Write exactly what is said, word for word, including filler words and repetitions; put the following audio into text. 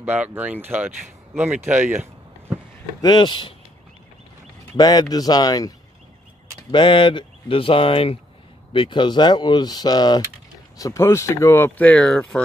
About Green Touch. Let me tell you, this bad design, bad design, because that was uh, supposed to go up there for.